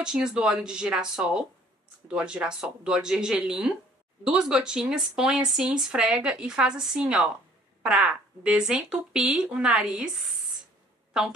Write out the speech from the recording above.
Gotinhas do óleo de girassol, do óleo de gergelim. Duas gotinhas, põe assim, esfrega e faz assim, ó, pra desentupir o nariz. Então,